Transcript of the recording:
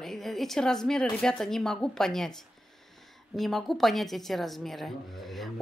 Эти размеры, ребята, не могу понять. Не могу понять эти размеры.